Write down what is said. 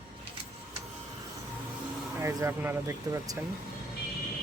এই যে আপনারা দেখতে পাচ্ছেন।